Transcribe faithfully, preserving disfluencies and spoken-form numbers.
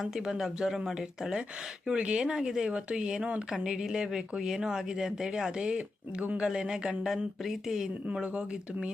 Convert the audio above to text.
ಶಾಂತಿ ಬಂದು ಅಬ್ಸರ್ವ್ ಮಾಡಿರ್ತಾಳೆ. ಇವಳಿಗೆ ಏನಾಗಿದೆ ಇವತ್ತು, ಏನೋ ಒಂದು ಕಂಡುಹಿಡಿಲೇಬೇಕು, ಏನೋ ಆಗಿದೆ ಅಂತೇಳಿ ಅದೇ ಗುಂಗಲೇನೆ ಗಂಡನ ಪ್ರೀತಿ ಮುಳುಗೋಗಿತ್ತು. ಮೀನು.